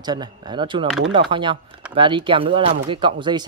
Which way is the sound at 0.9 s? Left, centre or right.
Centre.